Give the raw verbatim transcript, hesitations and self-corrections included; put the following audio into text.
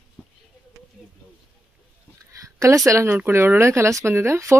Colours ಎಲ್ಲ ನೋಡ್ಕೊಳ್ಳಿ, ಒಳ್ಳೊಳ್ಳೆ ಕಲರ್ಸ್ ಬಂದಿದೆ. ಫೋರ್.